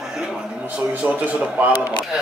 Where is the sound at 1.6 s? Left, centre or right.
Right.